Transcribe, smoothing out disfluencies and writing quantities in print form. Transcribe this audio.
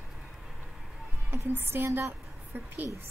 I can stand up for peace.